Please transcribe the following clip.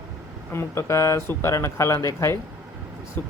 અમુક ટકા સુકારાના ખાલા દેખાય.